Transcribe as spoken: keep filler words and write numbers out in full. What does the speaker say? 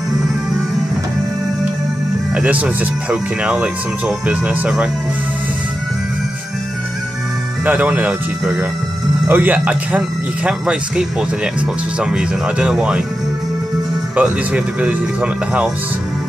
And this one's just poking out like some sort of business, I reckon. No, I don't want another cheeseburger. Oh yeah, I can't. You can't ride skateboards on the Xbox for some reason. I don't know why. But at least we have the ability to climb up the house.